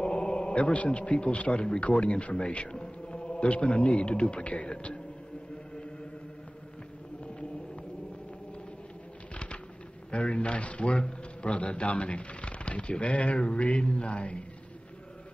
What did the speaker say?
Ever since people started recording information, there's been a need to duplicate it. Very nice work, Brother Dominic. Thank you. Very nice.